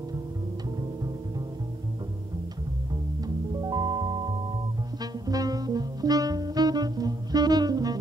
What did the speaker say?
(no speech)